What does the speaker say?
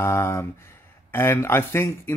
And I think in